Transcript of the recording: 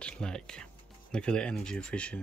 Like, look at the energy efficiency.